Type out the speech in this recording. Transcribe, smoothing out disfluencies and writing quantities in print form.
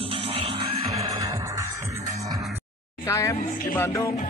KM di Bandung.